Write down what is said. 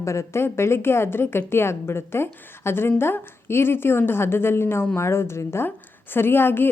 ಬರುತ್ತೆ. ಬೆಳಿಗ್ಗೆ ಆದರೆ ಗಟ್ಟಿ ಆಗಿಬಿಡುತ್ತೆ. ಅದರಿಂದ ಈ ರೀತಿ ಒಂದು ಹದದಲ್ಲಿ ನಾವು ಮಾಡೋದ್ರಿಂದ ಸರಿಯಾಗಿ.